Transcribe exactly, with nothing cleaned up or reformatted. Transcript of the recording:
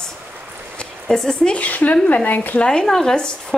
Es ist nicht schlimm, wenn ein kleiner Rest von